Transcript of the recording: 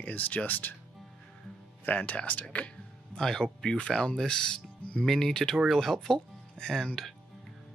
Is just fantastic. I hope you found this mini tutorial helpful, and